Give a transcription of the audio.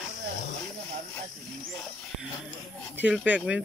Thil pek min.